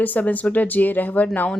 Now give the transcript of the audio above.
Sub inspector જે રહેવર નાઓ.